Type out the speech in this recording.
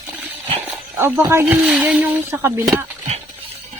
O baka yun yung sa kabila.